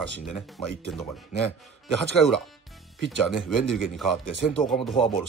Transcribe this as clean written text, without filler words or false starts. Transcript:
振でね、まあ1点止まりね。で、8回裏、ピッチャーね、ウェンデルケンに代わって、先頭岡本フォアボール。